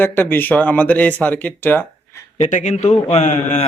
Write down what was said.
একটা বিষয়, আমাদের এই সার্কিটটা এটা কিন্তু